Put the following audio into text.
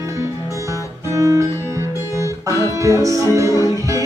I've been sitting here.